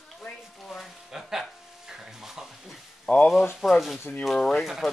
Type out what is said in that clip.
Waiting for. Grandma. All those presents and you were waiting for.